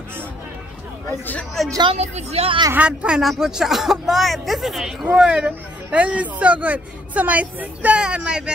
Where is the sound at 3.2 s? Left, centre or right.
Centre.